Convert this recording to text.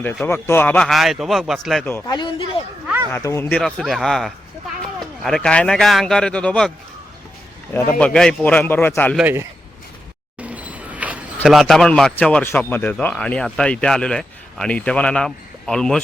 तो बघ तो, हा बा, हा आहे तो बघ, बसलाय तो. खाली उंदीर आहे. हा, तो उंदीर असू दे. हा, अरे काय ना काय अंगावर येतो तो बघ. आता बघा, हे पोरांबरोबर चाललोय. चला, आता आपण मागच्या वर्कशॉपमध्ये येतो आणि आता इथे आलेलो आहे आणि इथे पण आहे ना ऑलमोस्ट.